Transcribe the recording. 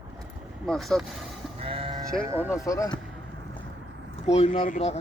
Maksat şey, ondan sonra koyunları bırakacağım.